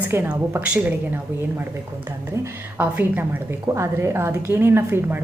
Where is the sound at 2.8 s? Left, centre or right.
Right.